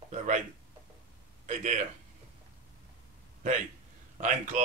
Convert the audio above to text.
Right there. Hey, I'm Claude.